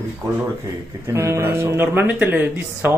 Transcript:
Bicolor que tiene el brazo. Normalmente le dices a